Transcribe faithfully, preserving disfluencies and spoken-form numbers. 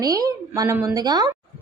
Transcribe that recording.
మనం ముందుగా.